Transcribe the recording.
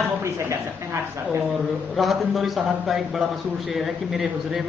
झोपड़ी से कह सकते हैं, हाजी साहब। और राहत इंदौरी साहब का एक बड़ा मशहूर शेर है कि मेरे हुजरे।